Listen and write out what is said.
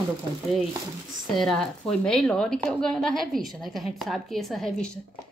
Quando eu comprei, foi melhor do que eu ganho da revista, né? Que a gente sabe que essa revista.